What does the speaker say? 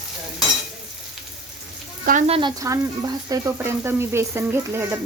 कांदा ना छान भाजतोय तोपर्यंत मी बेसन घेतलं हे.